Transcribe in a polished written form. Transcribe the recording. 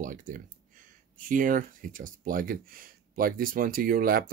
Plug them here. You just plug this one to your laptop.